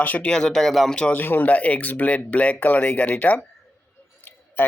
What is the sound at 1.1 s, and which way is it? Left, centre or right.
Speech, left.